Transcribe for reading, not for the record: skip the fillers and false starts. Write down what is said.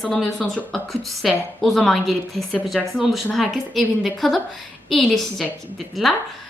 Alamıyorsanız, çok akütse o zaman gelip test yapacaksınız. Onun dışında herkes evinde kalıp iyileşecek dediler.